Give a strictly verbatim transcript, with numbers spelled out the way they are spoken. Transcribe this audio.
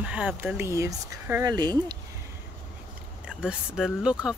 Have the leaves curling. This, the look of